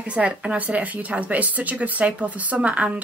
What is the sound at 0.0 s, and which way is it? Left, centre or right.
Speech, right.